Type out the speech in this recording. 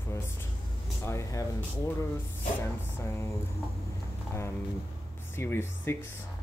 First, I have an older Samsung Series 6.